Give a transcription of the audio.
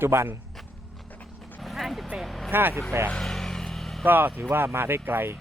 จุบัน 58 58 ก็ถือว่ามาได้ไกล